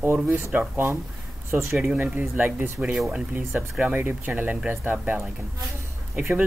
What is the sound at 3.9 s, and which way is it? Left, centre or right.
Speech, right.